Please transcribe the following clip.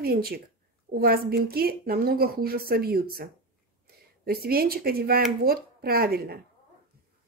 Венчик, у вас бинки намного хуже собьются. То есть венчик одеваем вот правильно.